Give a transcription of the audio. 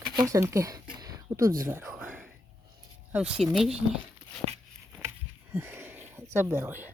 Пасинки отут зверху. А всі нижні забираю.